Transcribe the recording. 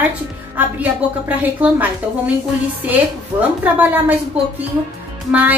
Abrir a boca para reclamar. Então, vamos engolir seco, vamos trabalhar mais um pouquinho, mas.